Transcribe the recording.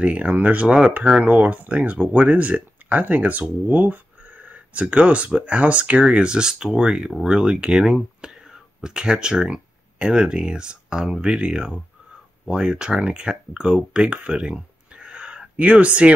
There's a lot of paranormal things, but what is it? I think it's a wolf. It's a ghost, but how scary is this story really getting with capturing entities on video while you're trying to go bigfooting? You have seen